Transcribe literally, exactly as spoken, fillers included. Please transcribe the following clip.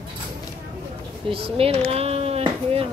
Bismillahirrahmanirrahim.